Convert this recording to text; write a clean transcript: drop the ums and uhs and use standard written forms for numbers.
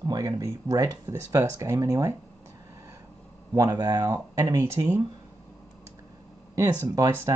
And we're going to be red for this first game anyway. One of our enemy team, Innocent Bystander.